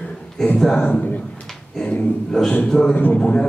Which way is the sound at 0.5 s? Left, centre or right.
Centre.